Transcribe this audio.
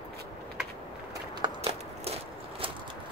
(no speech)